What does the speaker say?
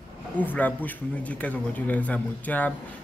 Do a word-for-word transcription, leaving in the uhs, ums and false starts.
Ouvrent la bouche pour nous dire qu'elles ont vendu leurs âmes au diable.